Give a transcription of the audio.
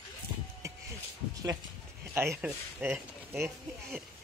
Ayun.